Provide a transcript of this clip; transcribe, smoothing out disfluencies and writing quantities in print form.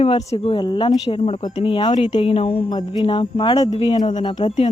ವ್ಯೂವರ್ಸಿಗೂ ಎಲ್ಲನೂ ಶೇರ್ ಮಾಡ್ಕೋತೀನಿ, ಯಾವ ರೀತಿಯಾಗಿ ನಾವು ಮದ್ವಿನ ಮಾಡಿದ್ವಿ ಅನ್ನೋದನ್ನು ಪ್ರತಿಯೊಂದು.